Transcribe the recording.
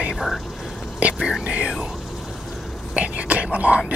Favor, if you're new and you came along.